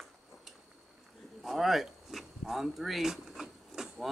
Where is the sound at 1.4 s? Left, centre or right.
Centre.